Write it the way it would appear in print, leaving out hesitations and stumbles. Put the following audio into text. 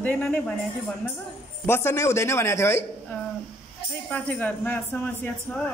हुँदैन नै भनेको थियो भन्न त। बच्चा नै हुँदैन भनेको थियो है। खै पाठेघरमा समस्या छ।